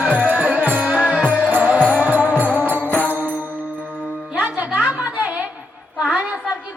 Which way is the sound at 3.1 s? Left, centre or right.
Right.